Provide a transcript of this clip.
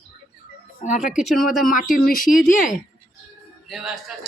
একটা কিছুর মধ্যে মাটি মিশিয়ে দিয়ে।